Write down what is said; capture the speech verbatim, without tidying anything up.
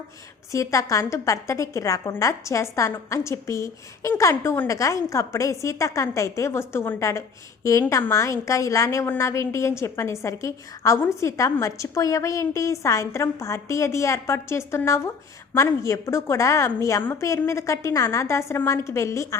సీతాకాంత్ బర్త్డేకి రాకుండా చేస్తాను అని చెప్పి ఇంకా అంటూ ఉండగా ఇంకప్పుడే సీతాకాంత్ అయితే వస్తూ ఉంటాడు. ఏంటమ్మా ఇంకా ఇలానే ఉన్నావేంటి అని చెప్పనేసరికి, అవును సీత మర్చిపోయావా ఏంటి, సాయంత్రం పార్టీ అది ఏర్పాటు చేస్తున్నావు, మనం ఎప్పుడూ కూడా మీ అమ్మ పేరు మీద కట్టిన అనాథాశ్రమానికి వెళ్ళి